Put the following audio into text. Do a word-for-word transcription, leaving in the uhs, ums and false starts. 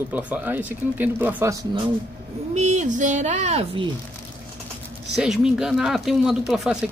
Dupla face. Ah, esse aqui não tem dupla face não. Miserável. Vocês me enganaram. Ah, tem uma dupla face aqui.